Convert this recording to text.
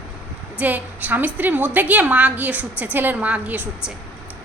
যে স্বামী স্ত্রীর মধ্যে গিয়ে মা গিয়ে শুচ্ছে, ছেলের মা গিয়ে শুচ্ছে।